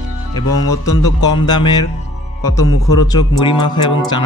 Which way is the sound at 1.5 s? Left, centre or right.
Centre.